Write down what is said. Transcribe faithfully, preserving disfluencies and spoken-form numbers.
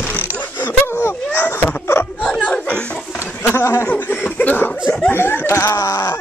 Oh no! Ah!